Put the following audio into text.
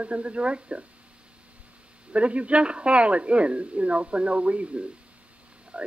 And the director. But if you just haul it in, you know, for no reason,